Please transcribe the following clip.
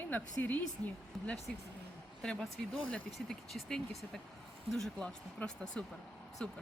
Всі різні, для всіх треба свій догляд, і всі такі чистенькі, все так дуже класно, просто супер, супер.